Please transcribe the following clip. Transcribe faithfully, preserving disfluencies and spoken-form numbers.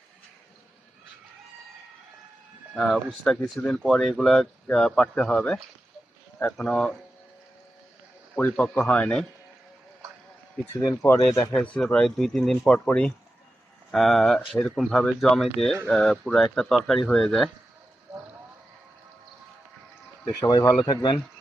উস্তা কিছুদিন পরে এগুলা পাড়তে হবে, এখনো পরিপক্ক হয় নাই। কিছুদিন পরে দেখা যাচ্ছে প্রায় দুই তিন দিন পর পরই এরকম ভাবে জমে যে পুরো একটা তরকারি হয়ে যায়। তো সবাই ভালো থাকবেন।